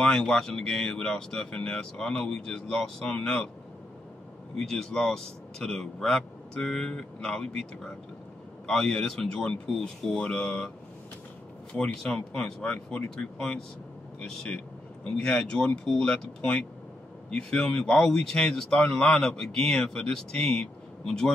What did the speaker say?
I ain't watching the games without Steph in there, so I know we just lost something else. We just lost to the Raptors. No, we beat the Raptors. Oh, yeah, this one Jordan Poole scored 40-something points, right? 43 points. Good shit. And we had Jordan Poole at the point. You feel me? Why would we change the starting lineup again for this team when Jordan